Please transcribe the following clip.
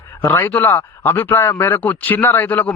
రైతుల అభిప్రాయం మేరకు చిన్న రైతులకు.